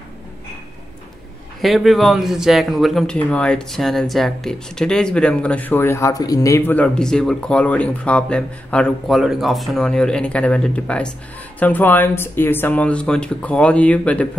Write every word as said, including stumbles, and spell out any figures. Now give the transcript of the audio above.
Hey everyone, this is Jack and welcome to my channel Jack Tips. So today's video I'm gonna show you how to enable or disable call waiting problem or call waiting option on your any kind of Android device. Sometimes if someone is going to call you but the